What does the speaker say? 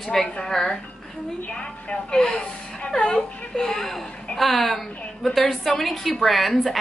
Too big for her. But there's so many cute brands.